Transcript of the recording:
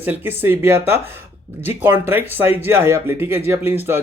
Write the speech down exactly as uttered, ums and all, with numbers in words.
असेल की सेबी आता जी कॉन्ट्रॅक्ट साईज जी आहे आपली, ठीक आहे, जी आपली इन्स्टॉ.